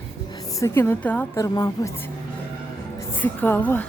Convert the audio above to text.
Це кінотеатр, мабуть. Цікаво.